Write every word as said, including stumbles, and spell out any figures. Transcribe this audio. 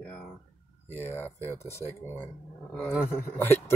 Yeah. Yeah, I failed the second one. Like, like.